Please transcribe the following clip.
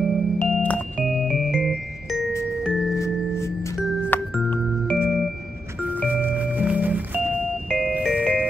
(no speech)